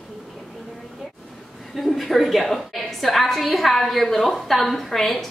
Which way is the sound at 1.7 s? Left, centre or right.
Centre.